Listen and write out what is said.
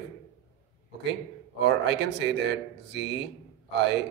Okay, or I can say that Z I